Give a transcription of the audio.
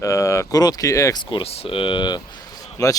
Короткий екскурс.